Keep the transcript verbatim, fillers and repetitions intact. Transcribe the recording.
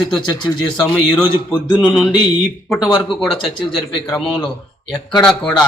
తో చర్చలు చేశాము. ఈ రోజు పొద్దున్న నుండి ఇప్పటి వరకు కూడా చర్చలు జరిపే క్రమంలో ఎక్కడా కూడా.